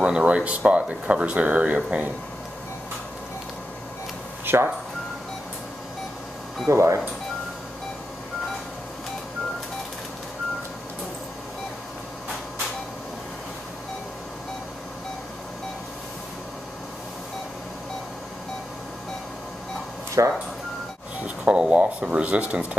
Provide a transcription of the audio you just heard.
We're in the right spot that covers their area of pain. Shot. Go live. Shot. This is called a loss of resistance.